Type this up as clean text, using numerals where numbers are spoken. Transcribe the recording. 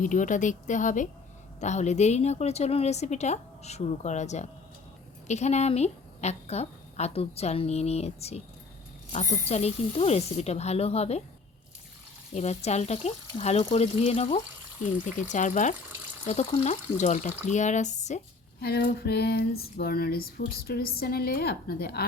ভিডিওটা দেখতে হবে। তাহলে দেরি না করে চলুন রেসিপিটা শুরু করা যাক। এখানে আমি 1 কাপ আতপ চাল নিয়ে নিয়েছি। আতপ চালে কিন্তু রেসিপিটা ভালো হবে। এবার চালটাকে ভালো করে ধুয়ে নেব 3 থেকে 4 বার, যতক্ষণ না জলটা ক্লিয়ার আসছে। Hello friends, Barnali's food stories চ্যানেলে আপনাদের।